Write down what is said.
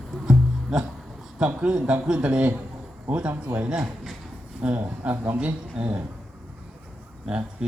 นะทำคลื่นทะเลโอ้ทำสวยนะ เอออ่ะลองดิเออ นะคือ